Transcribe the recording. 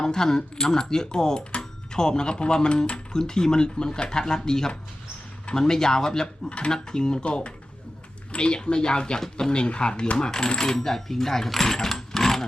บางท่านน้ำหนักเยอะก็ชอบนะครับ เพราะว่ามันพื้นที่มันกระทัดรัดดีครับ มันไม่ยาวครับ และพนักพิงมันก็ ไม่ยาวจากตำแหน่งถาดเหยื่อมากครับมันเอ็นได้พิงได้ครับนี่ครับ